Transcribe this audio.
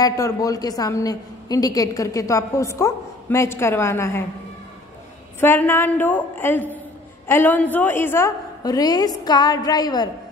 Bat और ball के सामने इंडिकेट करके, तो आपको उसको मैच करवाना है। Fernando Alonso is a race car driver.